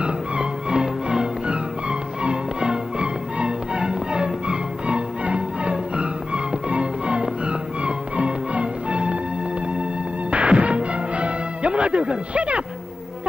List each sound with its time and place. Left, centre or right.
0.0 s music: right
10.3 s music: right